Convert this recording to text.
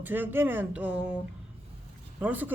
저녁 되면 또 롤러스케이트.